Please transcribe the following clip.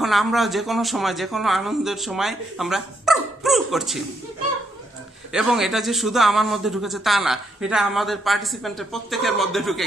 আমরা যে কোনো সময়, যে কোনো আনন্দের সময় আমরা প্রু করছি। এবং এটা যে শুধু আমার মধ্যে ঢুকেছে তা না, এটা আমাদের পার্টিসিপেন্টের প্রত্যেকের মধ্যে ঢুকে।